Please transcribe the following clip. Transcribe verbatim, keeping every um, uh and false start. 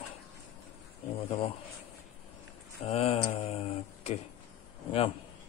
Ini teman-teman. Ah, okey. Ngam.